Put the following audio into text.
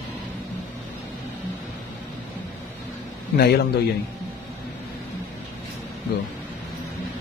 Naya lang daw yan. Go.